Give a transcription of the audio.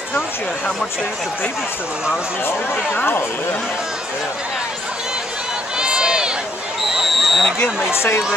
Tells you how much they have to babysit a lot of these stupid guys. Oh, yeah. Yeah. And again, they say that.